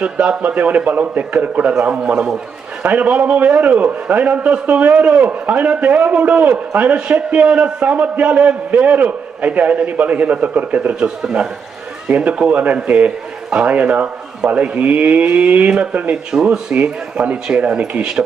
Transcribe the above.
పరిశుద్ధాత్మ దేవుని బలం దగ్గరకు కూడా రాము మనము. ఆయన బలము వేరు, ఆయన అంతస్తు వేరు, ఆయన దేవుడు, ఆయన శక్తి, ఆయన సామర్థ్యాలే వేరు. అయితే ఆయన నీ బలహీనత కొరకు ఎదురు చూస్తున్నాడు. ఎందుకు అనంటే ఆయన బలహీనతల్ని చూసి పని చేయడానికి.